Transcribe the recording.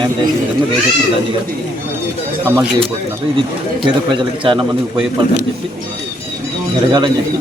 చేసే విధంగా దేశ ప్రధాని గారు అమలు చేయబోతున్నారు. ఇది పేద ప్రజలకి చాలా మందికి ఉపయోగపడుతుందని చెప్పి జరగాలని చెప్పి.